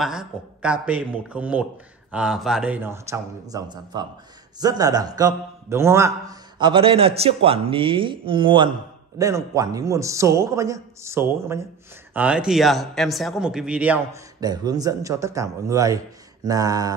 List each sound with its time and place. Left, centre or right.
0.0 s a man's voice: centre